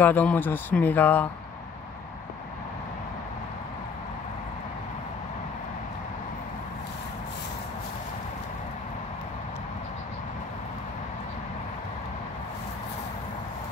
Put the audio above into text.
너무 좋습니다.